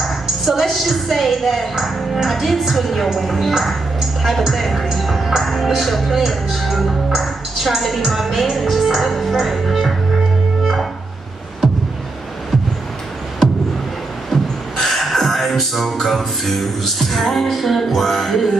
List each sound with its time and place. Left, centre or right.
0.0 s a woman's voice: centre
14.3 s music: centre
17.6 s a woman's voice: centre